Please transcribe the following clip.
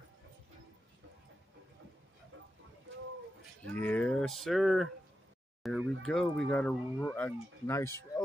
Yes, sir. Here we go. We got a nice.